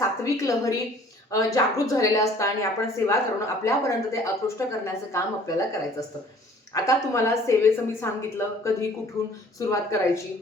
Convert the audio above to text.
सात्विक लहरी जागृत झालेल्या असतात आणि आपण सेवा करून आपल्यापर्यंत ते आकृष्ट करण्याचं काम आपल्याला करायचं असतं. आता तुम्हाला सेवेचं मी सांगितलं कधी कुठून सुरुवात करायची.